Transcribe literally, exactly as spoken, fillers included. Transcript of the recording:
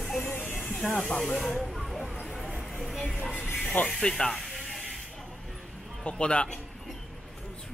お、着いた。ここだ。